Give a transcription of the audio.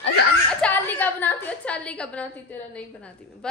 अच्छा, अच्छा, अली का बनाती हूँ, अच्छा, अली का बनाती, तेरा नहीं बनाती मैं।